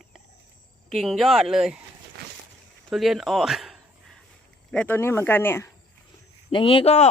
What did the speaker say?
กิ่งยอดเลย ทุเรียนออก และตัวนี้เหมือนกันเนี่ย อย่างนี้ก็